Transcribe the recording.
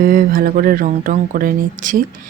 ভালো করে রং টং করে নিচ্ছি।